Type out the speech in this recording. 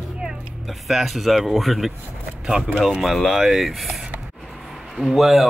The fastest I've ever ordered Taco Bell in my life. Well,